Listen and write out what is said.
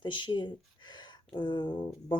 Та ще.